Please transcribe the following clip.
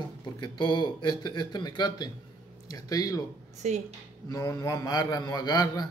Porque todo este mecate, este hilo, sí, no amarra, no agarra.